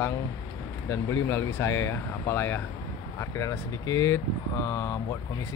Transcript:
Dan beli melalui saya ya, apalah ya, Artidana sedikit, buat komisi.